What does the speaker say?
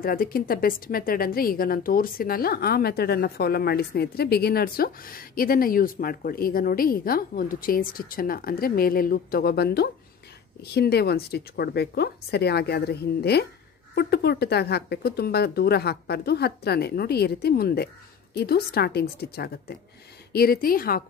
ಅದಕ್ಕಿಂತ best method ಅಂದರೆ ಈಗ ನಾನು ತೋರಿಸಿನಲ್ಲ ಆ ಮೆಥಡನ್ನು ಫಾಲೋ ಮಾಡಿ ಸ್ನೇಹಿತರೆ. ಬಿಗಿನರ್ಸು ಇದನ್ನು ಯೂಸ್ ಮಾಡ್ಕೊಳ್ಳಿ. ಈಗ ನೋಡಿ, ಈಗ ಒಂದು ಚೈನ್ ಸ್ಟಿಚ್ಚನ್ನು ಅಂದರೆ ಮೇಲೆ ಲೂಪ್ ತೊಗೊಬಂದು ಹಿಂದೆ ಒಂದು ಸ್ಟಿಚ್ ಕೊಡಬೇಕು ಸರಿಯಾಗಿ. ಅದರ ಹಿಂದೆ ಪುಟ್ಟ ಪುಟ್ಟದಾಗಿ ಹಾಕಬೇಕು, ತುಂಬ ದೂರ ಹಾಕಬಾರ್ದು, ಹತ್ರನೇ ನೋಡಿ ಈ ರೀತಿ ಮುಂದೆ. ಇದು ಸ್ಟಾರ್ಟಿಂಗ್ ಸ್ಟಿಚ್ ಆಗುತ್ತೆ. ಈ ರೀತಿ ಹಾಕು.